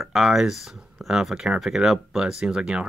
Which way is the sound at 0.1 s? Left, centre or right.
Centre.